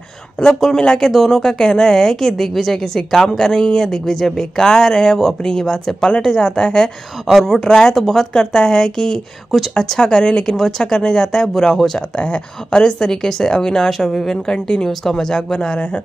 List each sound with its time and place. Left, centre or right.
0.7 s speech: centre
12.2 s speech: left
12.8 s speech: centre
13.8 s speech: centre